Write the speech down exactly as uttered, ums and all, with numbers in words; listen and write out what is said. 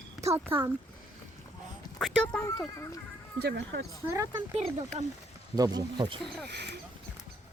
To tam. Kto tam, to tam. Idziemy, chodź. Rotam pierdotam. Dobrze, chodź.